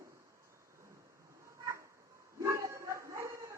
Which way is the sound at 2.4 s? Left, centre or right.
Right.